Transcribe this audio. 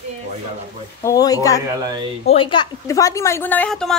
Óigala, pues. Oiga. Óigala ahí. Oiga, Fátima, ¿alguna vez ha tomado